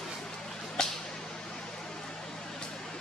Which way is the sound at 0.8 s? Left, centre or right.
Left.